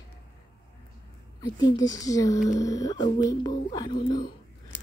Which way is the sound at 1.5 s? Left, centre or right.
Centre.